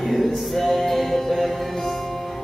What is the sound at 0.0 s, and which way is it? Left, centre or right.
Music, centre.